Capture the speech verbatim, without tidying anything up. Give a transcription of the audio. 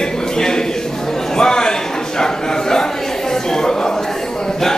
Поменяли место. Маленький шаг назад, в сторону. Да.